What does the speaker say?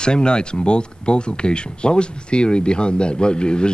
Same nights on both occasions. What was the theory behind that? What, was